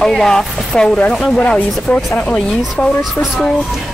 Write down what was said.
Olaf folder. I don't know what I'll use it for because I don't really use folders for school.